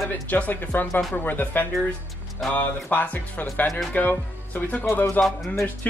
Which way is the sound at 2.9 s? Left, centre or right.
Left.